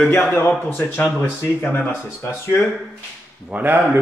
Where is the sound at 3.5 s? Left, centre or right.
Right.